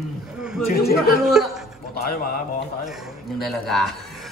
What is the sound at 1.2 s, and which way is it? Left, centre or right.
Speech, centre.